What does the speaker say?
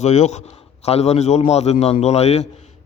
Yok. Galvanize olmadığından dolayı.